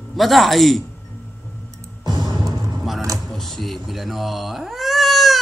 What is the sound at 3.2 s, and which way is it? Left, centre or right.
Cat, centre.